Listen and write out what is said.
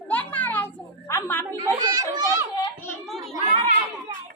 આમ માપી લેજો, થઈ જાય છે.